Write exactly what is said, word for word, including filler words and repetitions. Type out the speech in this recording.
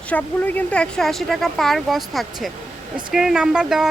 সবগুলোই কিন্তু একশো আশি টাকা পার গজ থাকছে। স্ক্রিনে নাম্বার দেওয়া।